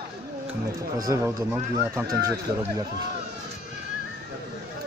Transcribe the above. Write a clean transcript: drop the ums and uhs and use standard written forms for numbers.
Ten mu pokazywał do nogi, a tamten wrzutkę robi jakąś.